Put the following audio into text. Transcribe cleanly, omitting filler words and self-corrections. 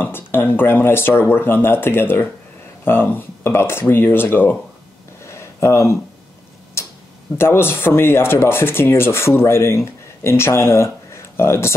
And Graham and I started working on that together about 3 years ago. That was for me after about 15 years of food writing in China.